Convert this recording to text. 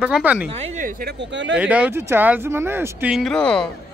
Company. ନାଇଁ ଯେ, ସେଇଟା କୋକା। ଏଇଟା ହଉଛି ଚାର୍ଜ, ମାନେ ଷ୍ଟିଙ୍ଗର।